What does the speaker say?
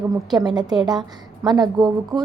ముఖ్యమైన తేడా మన గోవుకు.